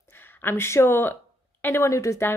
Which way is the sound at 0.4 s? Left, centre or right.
Left.